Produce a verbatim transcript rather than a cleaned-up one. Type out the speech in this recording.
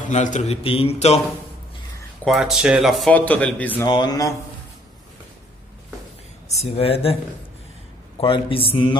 Un altro dipinto. Qua c'è la foto del bisnonno. Si vede? Qua il bisnonno.